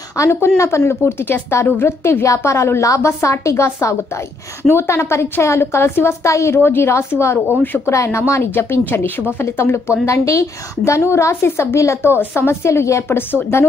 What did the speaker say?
అనుకున్న పనులు పూర్తి చేస్తారు. వృత్తి వ్యాపారాలు లాభసాటిగా సాగుతాయి. నూతన పరిచయాలు కలిసి వస్తాయి. రోజు రాశివారు ఓం శుక్రాయ నమాని జపించండి. శుభ ఫలితములు పొందండి. ధను రాశి సభ్యులతో సమస్యలు ఏర్పడుతూ. ధను